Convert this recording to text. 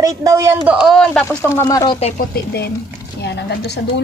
Straight daw yan doon. Tapos tong kamarote, puti din. Yan, hanggang doon sa dulo.